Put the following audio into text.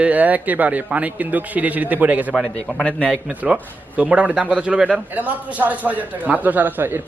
একেবারে পানি কিন্তু সিঁড়ি সিঁড়িতে পড়ে গেছে পানিতে, কোন পানিতে নেই এক মিত্র। তো মোটামুটি দাম কত ছিল এটার? এটা মাত্র 6500 টাকা। মাত্র 6.5। এর।